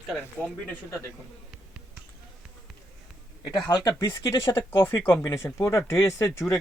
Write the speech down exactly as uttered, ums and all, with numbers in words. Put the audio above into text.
Colour কম্বিনেশনটা দেখুন, এটা হালকা বিস্কিটের সাথে কফি কম্বিনেশন, পুরোটা ড্রেসে জুড়ে।